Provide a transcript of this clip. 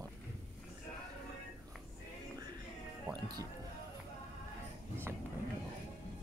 环境，小朋友。